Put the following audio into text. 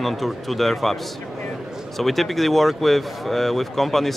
To their fabs. So we typically work with companies.